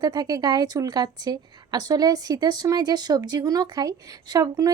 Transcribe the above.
থাকে গায়ে চুলকাচ্ছে। আসলে শীতের সময় যে সবজিগুলো খাই সবগুলো।